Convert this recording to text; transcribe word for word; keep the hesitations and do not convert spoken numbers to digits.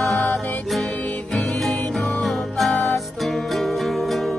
Divino Pastor.